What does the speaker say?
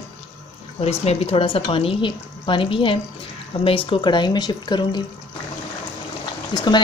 और इसमें भी थोड़ा सा पानी भी है। अब मैं इसको कढ़ाई में शिफ्ट करूँगी। इसको मैंने